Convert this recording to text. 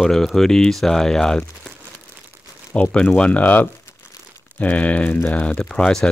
For the hoodies, I opened one up, and the price has